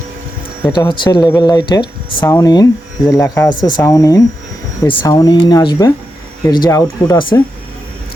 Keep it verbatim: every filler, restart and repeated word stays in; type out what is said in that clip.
এটা হচ্ছে লেভেল লাইটের সাউন্ড ইন, যে লেখা আছে সাউন্ড ইন, এই সাউন্ড ইন আসবে। এর যে আউটপুট আছে।